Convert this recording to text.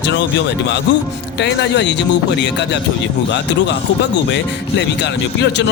ကျွန်တော်တို့ပြောမယ်ဒီမှာအခုတိုင်းရင်းသားရိုးရာယဉ်ကျေးမှုအဖွဲ့တွေရဲ့ကပြဖျော်ဖြေမှုကသူတို့ကဟိုဘက်ကိုပဲလှည့်ပြီးကတယ်မျိုးပြီးတော့ကျွန်တော်။